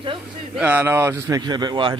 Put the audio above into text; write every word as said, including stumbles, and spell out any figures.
I know, I was just making it a bit wide.